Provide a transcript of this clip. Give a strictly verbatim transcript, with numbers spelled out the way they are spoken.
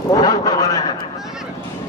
Four बने हैं।